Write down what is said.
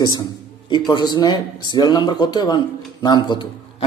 এই প্রসেশনের serial number কত এবং নাম কত।